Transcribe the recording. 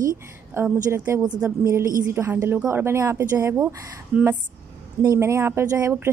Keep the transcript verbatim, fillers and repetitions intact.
मुझे लगता है वो ज़्यादा मेरे लिए easy to handle होगा। और मैंने यहाँ पे जो है वो मस नहीं मैंने यहाँ पर जो है वो।